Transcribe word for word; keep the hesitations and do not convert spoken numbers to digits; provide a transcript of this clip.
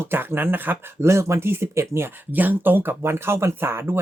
จากนั้นนะครับฤกษ์วันที่ สิบเอ็ด เนี่ยยังตรงกับวันเข้าพรรษาด้วย